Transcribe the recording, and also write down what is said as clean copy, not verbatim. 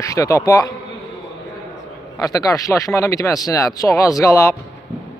Düşdü topu. Artıq qarşılaşmanın bitməsinə çox az qalıb.